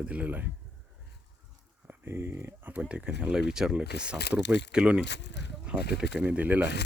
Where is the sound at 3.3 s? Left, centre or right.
Centre.